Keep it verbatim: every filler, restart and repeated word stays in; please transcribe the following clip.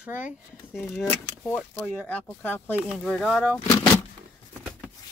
Tray. There's your port for your Apple CarPlay, Android Auto.